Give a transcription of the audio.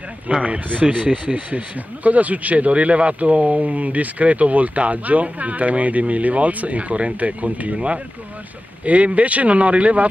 2 metri. Sì. Cosa succede? Ho rilevato un discreto voltaggio in termini di millivolts in corrente continua e invece non ho rilevato